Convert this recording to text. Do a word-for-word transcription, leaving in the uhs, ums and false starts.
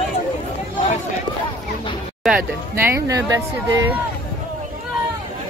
Növbədir. Nəyin növbəsidir?